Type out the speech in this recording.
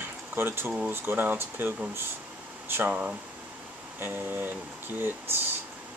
Go to tools, go down to Pilgrim's Charm, and get.